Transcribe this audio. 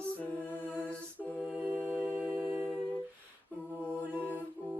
Спи, головку.